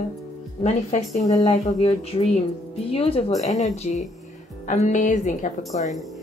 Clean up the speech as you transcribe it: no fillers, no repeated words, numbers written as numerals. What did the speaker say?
Manifesting the life of your dreams. Beautiful energy. Amazing, Capricorn.